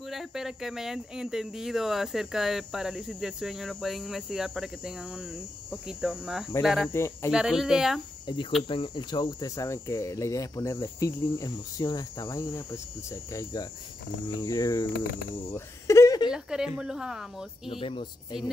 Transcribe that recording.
Espero que me hayan entendido acerca del parálisis del sueño. Lo pueden investigar para que tengan un poquito más clara, gente, la idea. Disculpen el show, ustedes saben que la idea es ponerle feeling, emoción a esta vaina, pues que se caiga. Los queremos, los amamos. Y nos vemos. Si